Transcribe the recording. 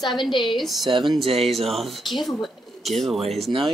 7 days. 7 days of giveaways. Giveaways. Now.